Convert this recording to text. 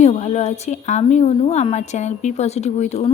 ভালো আছি। আমি অনু, আমার channel be positive with Anu.